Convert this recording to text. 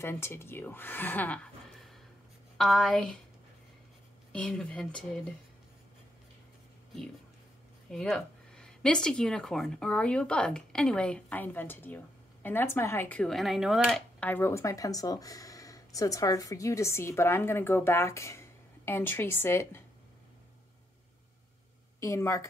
Invented you. I invented you. There you go. Mystic unicorn, or are you a bug? Anyway, I invented you. And that's my haiku. And I know that I wrote with my pencil, so it's hard for you to see, but I'm gonna go back and trace it in marker.